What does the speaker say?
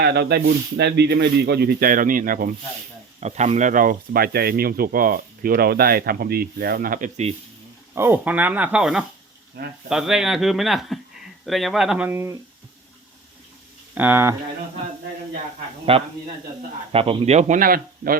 เราได้บุญได้ดีได้ไม่ได้ดีก็อยู่ที่ใจเรานี่นะครับผม ใช่ใช่ เราทำแล้วเราสบายใจมีความสุขก็ถือเราได้ทำความดีแล้วนะครับ FC โอ้ห้องน้ำน่าเข้าเนาะ นะ ตอนแรกนะคือไม่น่า ตอนแรกยังว่าเนาะมัน ได้เนอะถ้าได้น้ำยาขัดห้องน้ำนี่น่าจะสะอาด ครับผมเดี๋ยวหัวหน้ากันเดี๋ยว